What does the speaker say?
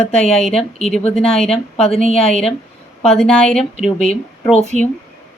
25,000, 20,000, 15,000, 10,000 രൂപയും ട്രോഫിയും.